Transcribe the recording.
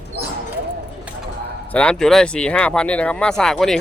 สนามจุได้4-5 พันนี่นะครับ มาสากว่านี้